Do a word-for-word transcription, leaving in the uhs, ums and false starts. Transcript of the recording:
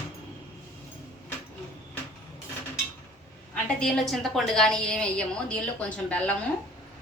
అంటే దీనిలో చింతపండు కానీ ఏమి వెయ్యము, దీనిలో కొంచెం బెల్లము.